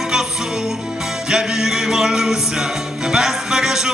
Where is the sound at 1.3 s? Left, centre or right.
Centre.